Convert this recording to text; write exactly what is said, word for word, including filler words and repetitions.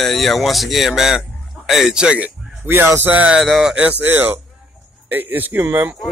Yeah, once again, man. Hey, check it. We outside uh, S L. Hey, excuse me, man.